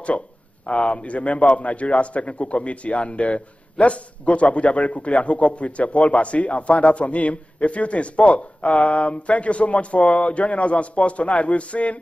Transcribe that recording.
Is a member of Nigeria's technical committee. And let's go to Abuja very quickly and hook up with Paul Bassi and find out from him a few things. Paul, thank you so much for joining us on Sports Tonight. We've seen